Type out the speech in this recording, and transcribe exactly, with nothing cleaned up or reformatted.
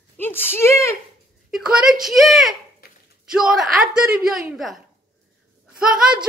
این چیه؟ این کار کیه؟ جرأت داری بیا اینور. فقط.